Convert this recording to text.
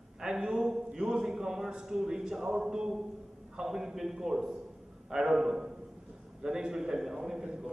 And you use e-commerce to reach out to how many pin codes? I don't know. Ganesh will tell me how many pin codes.